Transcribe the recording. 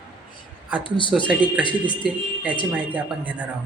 आतून सोसायटी कशी दिसते याची माहिती आपण घेणार आहोत.